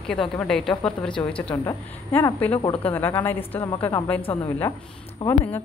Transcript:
ചെയ്ത് നോക്കിയപ്പോൾ date of birth ഇവർ ചോദിച്ചിട്ടുണ്ട്. ഞാൻ അപ്പീൽ കൊടുക്കുന്നില്ല, കാരണം ഈ ലിസ്റ്റ് നമുക്ക് കംപ്ലയിൻസ് ഒന്നുമില്ല. അപ്പോൾ നിങ്ങൾക്ക്.